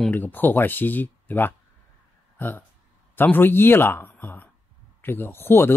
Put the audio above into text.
这个破坏袭击，对吧？咱们说伊朗啊，这个获得。